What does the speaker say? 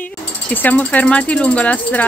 Ci siamo fermati lungo la strada.